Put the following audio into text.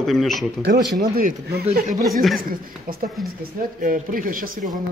Ты мне что-то. Короче, надо образец диска, остатки диска снять. Приехал, сейчас Серега.